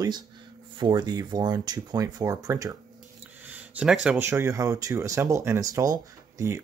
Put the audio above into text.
For the Voron 2.4 printer. So next I will show you how to assemble and install the